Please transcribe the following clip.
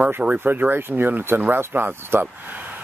Commercial refrigeration units in restaurants and stuff.